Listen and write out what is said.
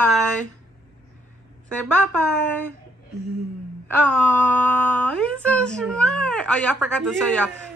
Bye. Say bye-bye. Oh, he's so smart. Oh, yeah, I forgot to tell y'all.